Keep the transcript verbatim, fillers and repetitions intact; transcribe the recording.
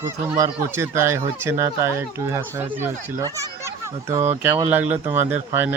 প্রথমবার করছে তাই হচ্ছে না, তাই একটু হাসাহাসি হচ্ছিলো। তো কেমন লাগলো তোমাদের ফাইনাল?